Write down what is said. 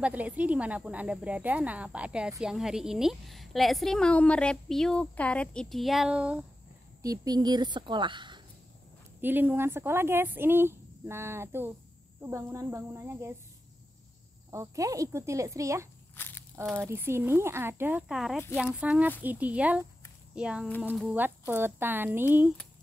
Sahabat Lek Sri dimanapun Anda berada. Nah, pada siang hari ini Lek Sri mau mereview karet ideal di pinggir sekolah, di lingkungan sekolah guys. Ini, nah tuh bangunan-bangunannya guys. Oke, ikuti Lek Sri ya. Di sini ada karet yang sangat ideal yang membuat petani